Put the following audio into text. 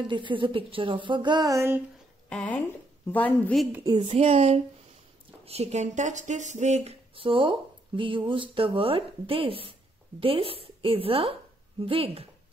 This is a picture of a girl and one wig is here. She can touch this wig. So we use the word this. This is a wig.